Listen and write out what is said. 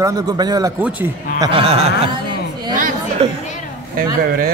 El cumpleaños de la Cuchi. En febrero.